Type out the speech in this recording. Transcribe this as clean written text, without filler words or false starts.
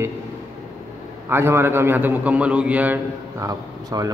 आज हमारा काम यहाँ तक मुकम्मल हो गया। आप सवाल।